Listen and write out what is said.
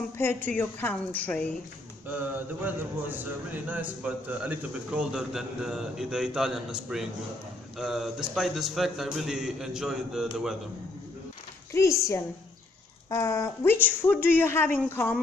Compared to your country? The weather was really nice, but a little bit colder than the Italian spring. Despite this fact, I really enjoyed the weather. Christian, which food do you have in common?